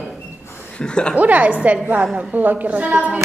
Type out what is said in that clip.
Ուր է այս այդ բանը, բլոկիրովկից։